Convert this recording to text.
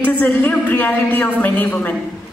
It is a lived reality of many women.